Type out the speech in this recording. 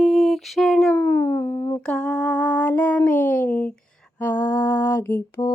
క్షణం కాలమే ఆగిపో.